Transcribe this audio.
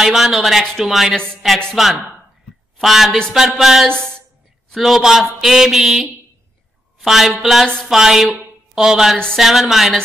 Y1 over x2 minus x1. For this purpose, slope of AB 5 plus 5 over 7 minus